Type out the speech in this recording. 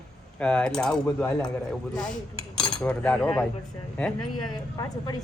એટલે આવું બધું હાલ્યા કરે, એવું બધું જોરદાર હો ભાઈ. હે? નવી આવે પાછું પડી.